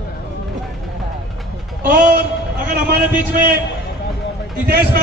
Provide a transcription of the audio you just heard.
और अगर हमारे बीच में हितेश।